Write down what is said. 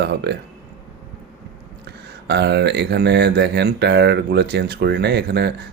হবে। আর এখানে দেখেন টায়ারগুলো চেঞ্জ করি নাই, এখানে।